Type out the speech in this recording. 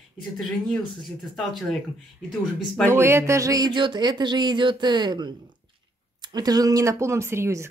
Если ты женился, если ты стал человеком, и ты уже бесполезный. Но это же идет, это же не на полном серьезе.